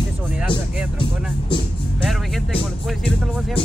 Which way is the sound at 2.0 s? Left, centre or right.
Centre.